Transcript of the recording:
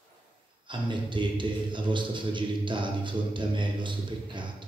Ammettete la vostra fragilità di fronte a me, il vostro peccato.